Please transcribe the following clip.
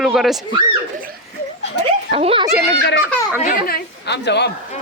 ઓલું કરે છે. હું આ ચેલેન્જ કરે આમ જો. આમ જાઓ આમ.